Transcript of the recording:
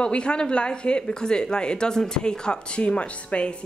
But we kind of like it because it doesn't take up too much space.